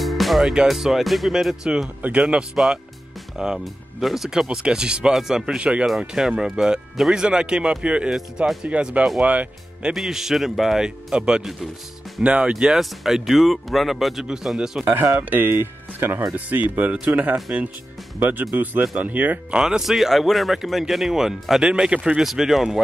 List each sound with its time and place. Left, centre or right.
0.0 s music: centre
0.7 s speech: centre
1.6 s speech: centre
2.0 s speech: right
2.5 s speech: centre
4.5 s speech: centre
5.9 s speech: centre; by 9.9 s right
9.9 s speech: centre
14.9 s speech: right
15.2 s speech: right
16.3 s speech: right
19.6 s speech: centre
22.2 s speech: centre